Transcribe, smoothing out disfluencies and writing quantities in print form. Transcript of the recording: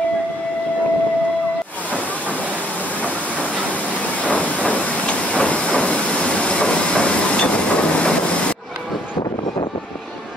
(no speech)